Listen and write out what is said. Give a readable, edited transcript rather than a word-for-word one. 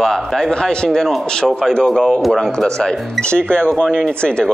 はライブ配信での紹介動画をご覧ください。飼育やご購入についてご